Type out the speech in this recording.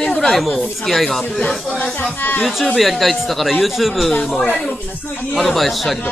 年ぐらいもう付き合いがあって、YouTube やりたいって言ったから YouTube のアドバイスしたりと。